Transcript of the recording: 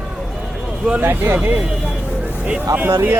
আপনার।